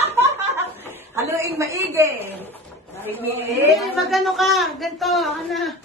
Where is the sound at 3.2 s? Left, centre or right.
Centre.